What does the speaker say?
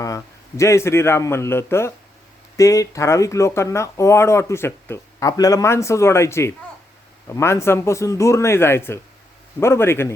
जय श्रीराम म्हणलं तर ते ठराविक लोकांना ओवाड वाटू शकतं. आपल्याला माणसं जोडायची आहेत, माणसांपासून दूर नाही जायचं, बरोबर आहे का नाही?